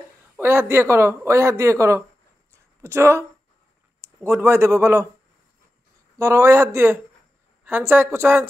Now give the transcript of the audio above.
ওই হাত দিয়ে করো, ওই হাত দিয়ে করো। পুচু গুড বয় দেবো, বলো। ধরো ওই হাত দিয়ে, হ্যান্ডশেক পুচু, হ্যান্ড।